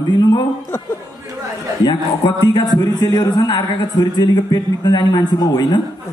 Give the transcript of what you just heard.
दिनुभयो। यहाँ कतिका छोरी चेलीहरू छन्, अर्काका छोरी चेलीको पेट मिच्न जाने मान्छे म होइन।